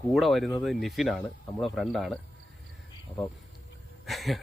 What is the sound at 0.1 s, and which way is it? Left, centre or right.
Speech, centre.